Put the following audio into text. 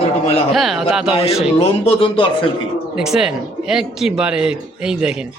ময়লা হবে। হ্যাঁ, তা তো অবশ্যই। লোম পর্যন্ত আর সিল্কি। দেখছেন, একেবারে এই দেখেন।